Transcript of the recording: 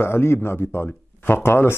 علي بن أبي طالب. فقال.